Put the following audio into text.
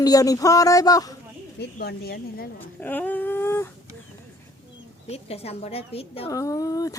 เดียวนี่พอเลยบ่ ปิดบ่อนเดียวนี่แหละลูก เออ ปิดก็ซ้ำบ่ได้ปิดดอก เออ